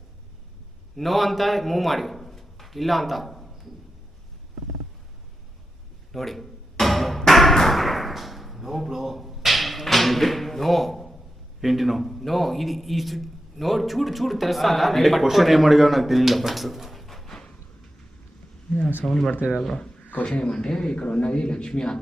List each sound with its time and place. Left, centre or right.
0.9 s a man's voice: centre
6.1 s a sound: centre
11.6 s a man's voice: centre
19.0 s speech: centre